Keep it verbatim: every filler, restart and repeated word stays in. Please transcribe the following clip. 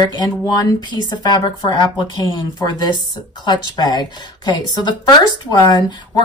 And one piece of fabric for appliquing for this clutch bag. Okay, so the first one, we're